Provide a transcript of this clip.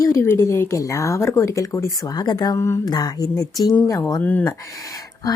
ഈ ഒരു വീഡിയോയിലേക്ക് എല്ലാവർക്കും ഒരിക്കൽ കൂടി സ്വാഗതം. ദാ ഇന്ന് ചിങ്ങ 1.